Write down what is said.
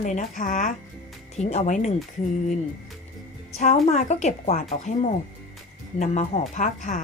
เลยนะคะ ทิ้งเอาไว้1 คืน เช้ามาก็เก็บกวาดออกให้หมด นำมาห่อผ้าขา